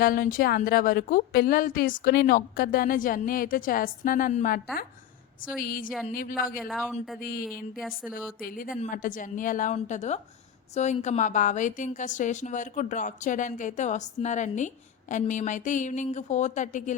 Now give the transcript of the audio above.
నుంచి ఆంధ్ర వరకు పిల్లలు తీసుకుని నేను ఒక్కదానే జర్నీ అయితే చేస్తున్నాను అనమాట. సో ఈ జర్నీ వ్లాగ్ ఎలా ఉంటుంది ఏంటి అసలు తెలియదు అనమాట, జర్నీ ఎలా ఉంటుందో. సో ఇంకా మా బావ అయితే ఇంకా స్టేషన్ వరకు డ్రాప్ చేయడానికి అయితే వస్తున్నారండి. అండ్ మేమైతే ఈవినింగ్ 4:30కి.